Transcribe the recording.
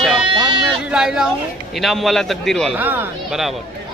Farm में भी लाइला हूँ। इनाम वाला, तकदीर वाला। हाँ। बराबर।